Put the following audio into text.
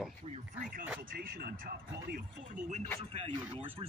For your free consultation on top quality, affordable windows or patio doors for